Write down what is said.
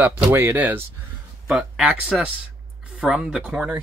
Up the way it is, but access from the corner.